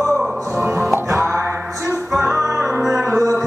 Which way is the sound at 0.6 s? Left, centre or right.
Right.